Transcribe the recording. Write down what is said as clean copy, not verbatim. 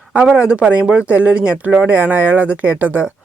അവർ അത് പറയുമ്പോൾ തെല്ലൊരു ഞെട്ടലോടെയാണ് അയാൾ അത് കേട്ടത്.